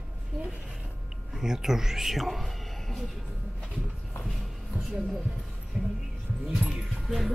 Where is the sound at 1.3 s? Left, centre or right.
Centre.